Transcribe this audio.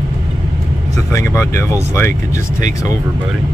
It's the thing about Devil's Lake, it just takes over, buddy.